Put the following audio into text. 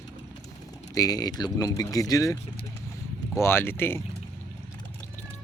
Itlog ng bigid yun eh. Quality.